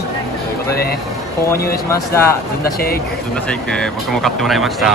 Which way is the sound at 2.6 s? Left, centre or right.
Left.